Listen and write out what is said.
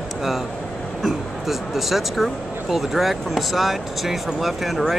The set screw, pull the drag from the side to change from left hand to right.